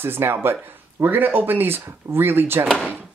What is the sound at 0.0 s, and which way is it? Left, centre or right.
Speech, right.